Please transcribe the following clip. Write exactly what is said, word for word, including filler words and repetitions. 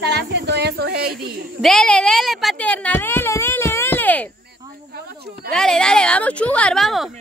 Están haciendo eso, Heidi. Dele, dele, Paterna, dele, dele, dele. Dale, dale, vamos, Chugar, vamos.